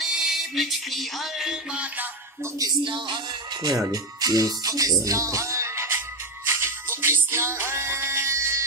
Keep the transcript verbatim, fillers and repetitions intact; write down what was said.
कोई आगे।